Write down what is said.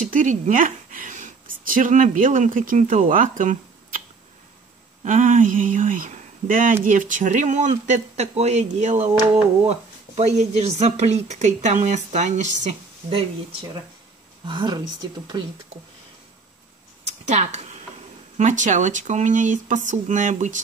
4 дня с черно-белым каким-то лаком. Ай-яй-яй. Да, девча, ремонт — это такое дело. О-о-о. Поедешь за плиткой, там и останешься до вечера. Грызть эту плитку. Так, мочалочка у меня есть посудная обычная.